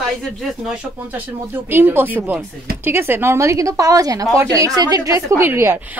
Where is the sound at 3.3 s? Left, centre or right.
Right.